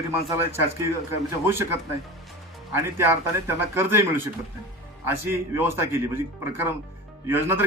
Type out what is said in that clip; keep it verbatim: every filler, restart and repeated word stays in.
माणसाला शासकीय कर्मचारी होऊ शकत नाही आणि त्या अर्थाने त्यांना कर्जही मिळू शकत नाही, अशी व्यवस्था केली. म्हणजे प्रकरण योजना तर.